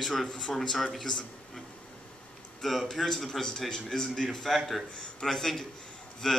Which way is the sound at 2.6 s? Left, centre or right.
Centre.